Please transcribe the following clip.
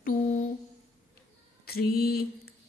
2, 3.